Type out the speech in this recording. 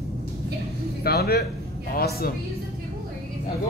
Yeah. Found it? Yeah. Awesome. We use the table or you guys? Yeah, go.